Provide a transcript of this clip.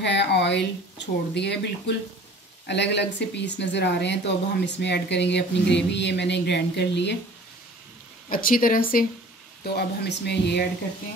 है ऑयल छोड़ दिया है, बिल्कुल अलग अलग से पीस नज़र आ रहे हैं। तो अब हम इसमें ऐड करेंगे अपनी ग्रेवी। ये मैंने ग्राइंड कर ली है अच्छी तरह से। तो अब हम इसमें ये ऐड करते हैं।